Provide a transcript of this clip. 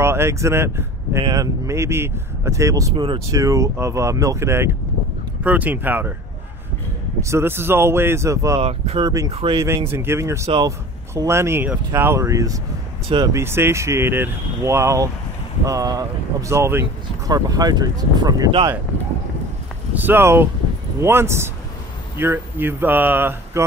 Raw eggs in it, and maybe a tablespoon or two of milk and egg protein powder. So this is all ways of curbing cravings and giving yourself plenty of calories to be satiated while absolving carbohydrates from your diet. So once you've gone